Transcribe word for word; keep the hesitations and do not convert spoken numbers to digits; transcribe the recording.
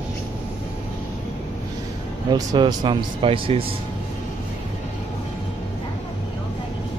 Also some spices.